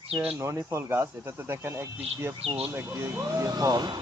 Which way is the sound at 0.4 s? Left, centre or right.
Right.